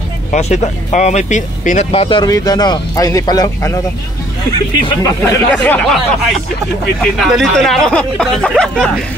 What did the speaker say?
Oh, may peanut butter with ano. Ay, hindi pala. Ano to? Nalito na ako.